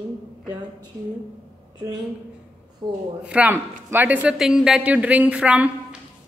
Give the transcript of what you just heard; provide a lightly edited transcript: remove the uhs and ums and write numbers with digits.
That you drink for. From. What is the thing that you drink from?